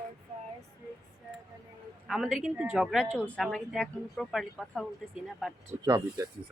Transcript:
আমাদের কিন্তু ঝগড়া চলছে, আমরা কিন্তু এখনো প্রপারলি কথা বলতেছি না, but. Which one be 13?